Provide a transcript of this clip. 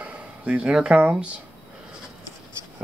These intercoms.